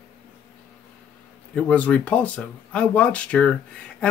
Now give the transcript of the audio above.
It was repulsive. I watched her, and